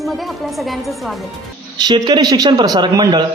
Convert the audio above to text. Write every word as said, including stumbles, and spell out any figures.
मध्ये आपल्या सगळ्यांचं स्वागत. शेतकरी शिक्षण प्रसारक मंडळ.